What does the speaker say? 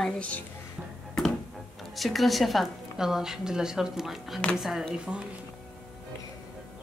شكرا شفا. يلا الحمد لله شربت ماي. خليني على الايفون.